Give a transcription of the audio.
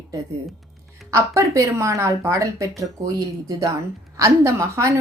அப்பர் பெருமானால் பாடல் பெற்ற கோயில் இதுதான். அந்த.